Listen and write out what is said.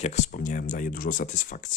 Jak wspomniałem, daje dużo satysfakcji.